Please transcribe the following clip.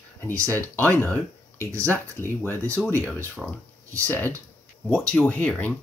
And he said, I know exactly where this audio is from. He said, what you're hearing